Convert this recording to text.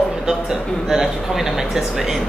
From the doctor that I should come in and my tests were in.